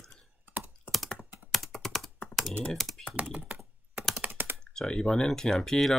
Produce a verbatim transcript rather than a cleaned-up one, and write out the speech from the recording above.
If p, 자, 이번엔 그냥 p라고.